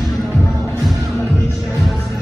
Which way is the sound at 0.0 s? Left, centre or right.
Centre.